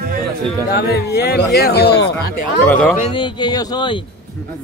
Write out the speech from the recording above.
Dame bien, viejo. ¿Qué pasó? Vení que yo soy.